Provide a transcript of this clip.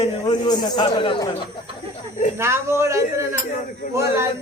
నా మొగుడు అయితే నన్ను ఓ.